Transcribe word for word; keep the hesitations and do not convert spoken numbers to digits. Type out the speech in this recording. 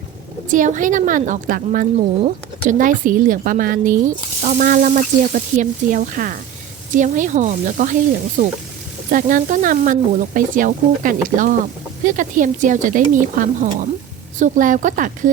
เจียวให้น้ำมันออกจากมันหมู จนได้สีเหลืองประมาณนี้ ต่อมาเรามาเจียวกระเทียมเจียวค่ะ เจียวให้หอมแล้วก็ให้เหลืองสุก จากนั้นก็นำมันหมูลงไปเจียวคู่กันอีกรอบ เพื่อกระเทียมเจียวจะได้มีความหอม สุกแล้วก็ตักขึ้น